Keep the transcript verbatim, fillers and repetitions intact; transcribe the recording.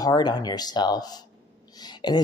Hard on yourself. And